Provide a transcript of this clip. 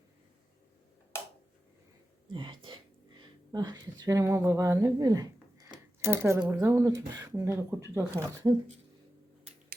Evet. Bak benim o babaanne böyle. Çatalı burada unutmuş. Bunları kutuda kalsın.